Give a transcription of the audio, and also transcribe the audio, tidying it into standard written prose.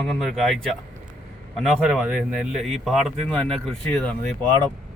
ഒരു കാഴ്ച മനോഹരമാണ്. നെല്ല് ഈ പാടത്തിൽ നിന്ന് തന്നെ കൃഷി ചെയ്തതാണ്. ഈ പാടം.